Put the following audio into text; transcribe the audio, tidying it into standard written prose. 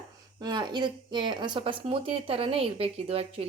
ಇದಕ್ಕೆ ಸ್ವಲ್ಪ ಸ್ಮೂತಿ ಥರನೇ ಇರಬೇಕಿದು ಆ್ಯಕ್ಚುಲಿ.